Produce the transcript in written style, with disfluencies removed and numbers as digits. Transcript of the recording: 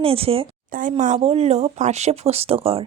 এনেছে, তাই মা বলল পার্শে পোস্ত কর।